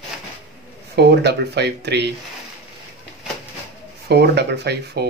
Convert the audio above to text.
4553, 4554.